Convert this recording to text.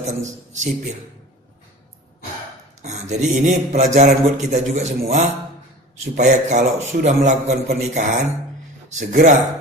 Sipil. Nah, jadi ini pelajaran buat kita juga semua, supaya kalau sudah melakukan pernikahan, segera.